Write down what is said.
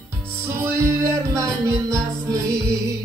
Суеверно ненастный.